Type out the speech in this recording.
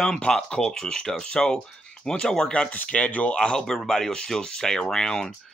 Pop culture stuff. So once I work out the schedule, I hope everybody will still stay around.